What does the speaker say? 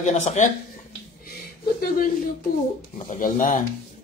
Ng sakit? Matagal na po. Matagal na.